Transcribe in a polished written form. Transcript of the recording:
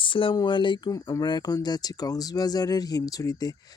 আসসালামু আলাইকুম। আমরা এখন যাচ্ছি কক্সবাজারের হিমছড়িতে।